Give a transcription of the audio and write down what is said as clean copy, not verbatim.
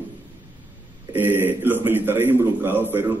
Los militares involucrados fueron